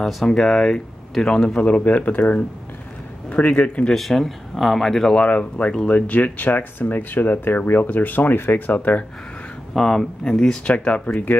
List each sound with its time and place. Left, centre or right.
0.0 s speech: centre; by 3.8 s left
3.9 s speech: centre
5.1 s speech: left
9.8 s speech: centre
10.7 s speech: left